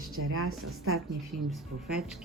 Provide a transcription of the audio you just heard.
Jeszcze raz, ostatni film z półeczki.